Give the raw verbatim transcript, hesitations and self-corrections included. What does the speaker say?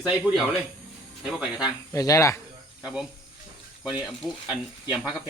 ใส่ผู้เดียวเลยใส่บ่ไปกระทั่ง ไปใช่ล่ะ ครับผม วันนี้ผู้อันเตรียมพักกับ